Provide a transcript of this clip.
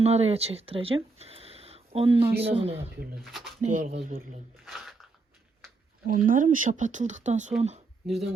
Araya çektireceğim. Ondan sonra Şeyi nasıl ne yapıyorlar? Ne? Doğalgaz borularını. Onlar mı şapatıldıktan sonra? Nereden?